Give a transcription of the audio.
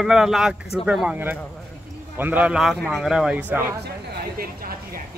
15 लाख रुपए मांग रहा है, 15 लाख मांग रहा है भाई साहब।